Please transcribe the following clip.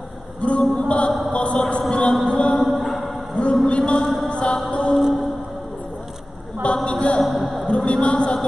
Grup 4 092, grup 5 143, grup 5 1.